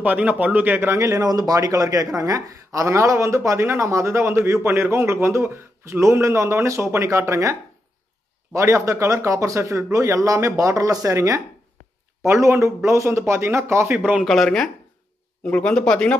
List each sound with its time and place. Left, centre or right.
0.0 s speech: right
8.5 s speech: right
13.8 s speech: right
14.2 s a man's voice: centre